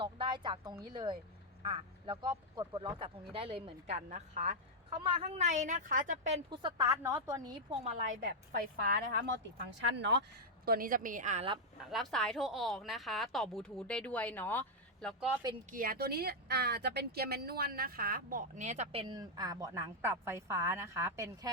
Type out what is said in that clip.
ล็อกได้จากตรงนี้เลยอ่ะแล้วก็กดปลดล็อกจากตรงนี้ได้เลยเหมือนกันนะคะ เข้ามาข้างในนะคะจะเป็น push start เนาะตัวนี้พวงมาลัยแบบไฟฟ้านะคะ multifunction เนาะตัวนี้จะมีรับสายโทรออกนะคะ ต่อบลูทูธได้ด้วยเนาะแล้วก็เป็นเกียร์ตัวนี้จะเป็นเกียร์ manual นะคะ เบาะเนี้ยจะเป็นเบาะหนังปรับไฟฟ้านะคะ เป็นแค่